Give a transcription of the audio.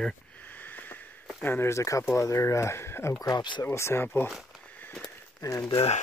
And there's a couple other outcrops that we'll sample. And